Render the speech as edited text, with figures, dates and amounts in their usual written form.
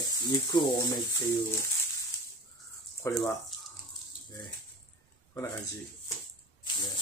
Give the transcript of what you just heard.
肉多めっていう、これは、ね、こんな感じ。ね。